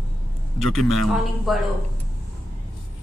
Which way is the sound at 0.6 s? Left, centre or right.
Centre.